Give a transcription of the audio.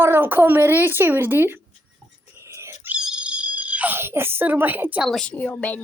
Oradan kamerayı çevirdi. Isırmaya çalışıyor beni.